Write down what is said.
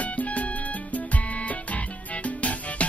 (no speech)